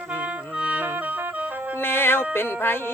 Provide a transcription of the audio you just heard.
แนวเป็นไผ